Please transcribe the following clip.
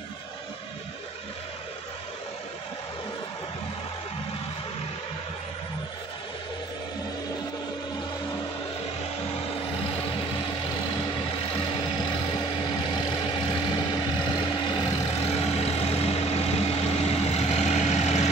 (no speech)